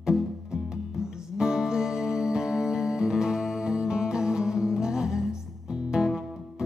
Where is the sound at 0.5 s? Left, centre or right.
Centre.